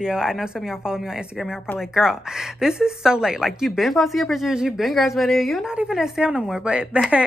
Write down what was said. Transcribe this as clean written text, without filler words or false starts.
I know some of y'all follow me on Instagram. Y'all probably like, girl, this is so late. Like, you've been posting your pictures, you've been graduated, you're not even at SAM no more. But that